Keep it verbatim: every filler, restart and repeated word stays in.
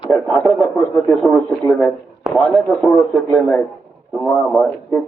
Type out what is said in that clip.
त्या घाटाचा प्रश्न ते सोडू शकले नाहीत, पाण्याचा सोडू शकले नाहीत. तुम्हाला ते.